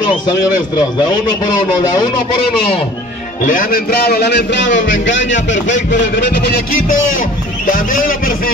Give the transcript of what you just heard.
Amigos nuestros, de uno por uno, de uno por uno. Le han entrado, lo engaña perfecto el tremendo muñequito. También lo persigue.